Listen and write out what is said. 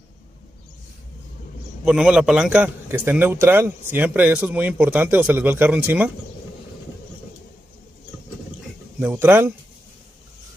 Ponemos la palanca que esté en neutral, siempre, eso es muy importante, o se les va el carro encima. Neutral.